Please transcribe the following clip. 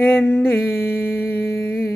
In thee.